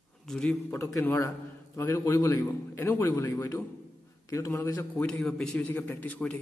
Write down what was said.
যদি পটককৈ নোৱাৰা, তোমাক এইটো কৰিব লাগিব, এনেও কৰিব লাগিব এইটো। কিন্তু তোমালোকে যেতিয়া কৈ থাকিবা, বেছি বেছিকৈ প্ৰেক্টিছ কৰি থাকিবা।